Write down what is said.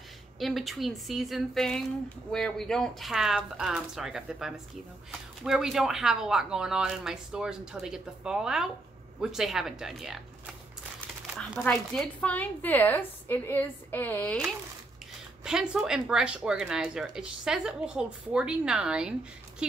In-between season thing where we don't have, sorry, I got bit by a mosquito, where we don't have a lot going on in my stores until they get the fall out, which they haven't done yet. But I did find this. It is a pencil and brush organizer. It says it will hold 49.